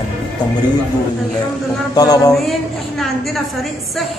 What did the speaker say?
التمريض الحمد لله رب والطلبة. العالمين. إحنا عندنا فريق صحي.